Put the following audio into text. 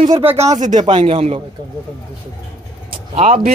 300 रुपये कहाँ से दे पाएंगे हम लोग? आप भी।